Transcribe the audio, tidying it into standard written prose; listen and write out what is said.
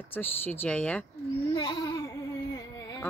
Coś się dzieje.